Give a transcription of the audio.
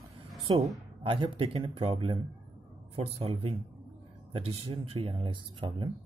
So I have taken a problem for solving the decision tree analysis problem.